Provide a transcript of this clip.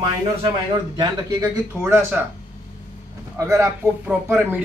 Minor से minor ध्यान रखिएगा कि थोड़ा सा अगर आपको प्रॉपर।